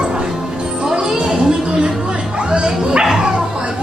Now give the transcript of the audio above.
โอ้นี่ มีตัวเล็กด้วย ตัวเล็กนี่เขาก็มาปล่อย